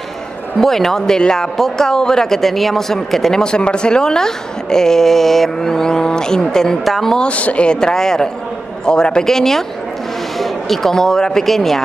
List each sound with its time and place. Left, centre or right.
0.6 s speech: centre
7.2 s speech: left; by 11.8 s centre